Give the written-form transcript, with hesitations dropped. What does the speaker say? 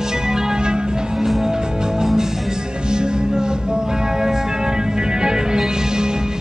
Position of.